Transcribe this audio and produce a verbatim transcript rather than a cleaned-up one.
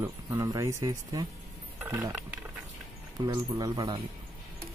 మనం రైస్ వేస్తే ఇలా పుల్లలు పుల్లలు పడాలి.